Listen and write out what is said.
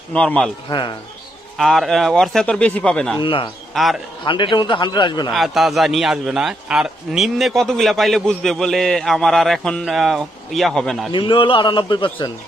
Normal. হ্যাঁ। আর ওর চেয়ে তোর বেশি পাবে না? না। আর 100-এর মধ্যে 100 আসবে না। আর তা জানি আসবে না। আর নিম্নে কতগুলা পাইলে বুঝবে বলে আমার আর এখন ইয়া হবে না? নিম্ন হলো 98%।